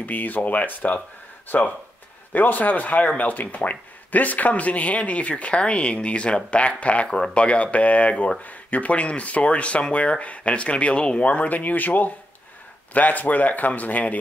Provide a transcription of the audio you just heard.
WBs, all that stuff. So they also have a higher melting point. This comes in handy if you're carrying these in a backpack or a bug-out bag, or you're putting them in storage somewhere and it's going to be a little warmer than usual. That's where that comes in handy.